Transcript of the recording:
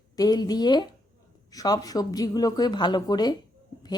তেল দিয়ে সব সবজিগুলোকে ভালো করে।